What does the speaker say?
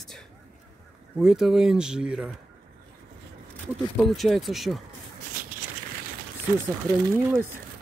У этого инжира. Вот тут получается, что все сохранилось.